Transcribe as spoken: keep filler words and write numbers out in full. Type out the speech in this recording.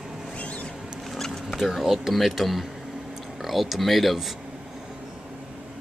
Their ultimatum, or ultimative.